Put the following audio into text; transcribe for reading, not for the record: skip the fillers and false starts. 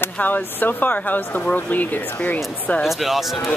And how is, so far, how is the World League experience? It's been awesome.